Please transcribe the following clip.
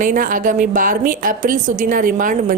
આગામી 12મી એપ્રિલ સુધીના રિમાન્ડ.